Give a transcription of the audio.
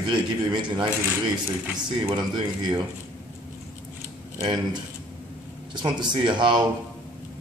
Give you immediately 90 degrees so you can see what I'm doing here. And just want to see how.